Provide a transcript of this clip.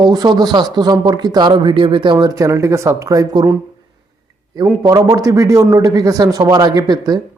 ঔষধ ও স্বাস্থ্য সম্পর্কিত আরও ভিডিও পেতে আমাদের চ্যানেলটিকে সাবস্ক্রাইব করুন এবং পরবর্তী ভিডিওর নোটিফিকেশান সবার আগে পেতে।